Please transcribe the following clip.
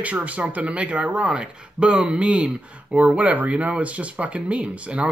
Picture of something to make it ironic. Boom, meme, or whatever, you know, it's just fucking memes. And I